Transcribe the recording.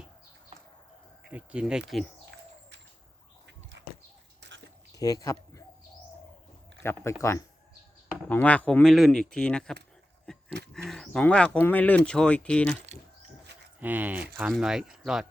ได้กินได้กิน โอเคครับ กลับไปก่อน หวังว่าคงไม่ลื่นอีกทีนะครับ หวังว่าคงไม่ลื่นโชว์อีกทีนะ แหมค้ำไว้รอด